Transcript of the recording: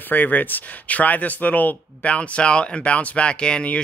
Favorites. Try this little bounce out and bounce back in.